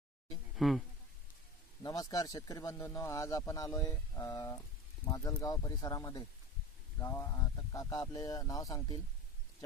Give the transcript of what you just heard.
नमस्कार शेतकरी बंधूंनो, आज आपण आलोय माजलगाव परिसरामध्ये. गाव आता काका आपले नाव सांगतील.